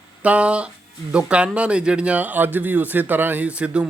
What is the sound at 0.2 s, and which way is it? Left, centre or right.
A man's voice, centre.